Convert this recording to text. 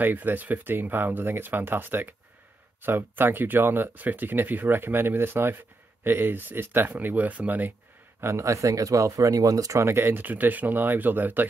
Paid for this £15. I think it's fantastic. So thank you, John at Thrifty Kniffy, for recommending me this knife. It's definitely worth the money. And I think as well, for anyone that's trying to get into traditional knives, or they're like